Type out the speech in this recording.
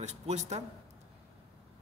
Respuesta.